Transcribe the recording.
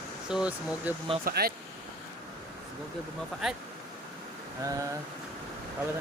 So semoga bermanfaat. Semoga bermanfaat. Kalau nak